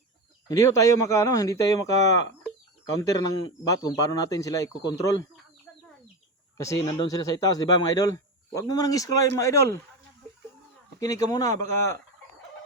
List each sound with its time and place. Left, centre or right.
0.4 s speech: centre
5.7 s chicken: centre
6.6 s speech: centre
11.0 s speech: centre